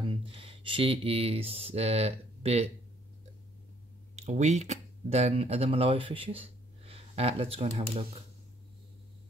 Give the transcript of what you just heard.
She is a bit weak than other Malawi fishes. Let's go and have a look.